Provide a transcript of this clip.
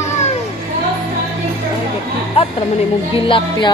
Ay, at raman imong bilat ya.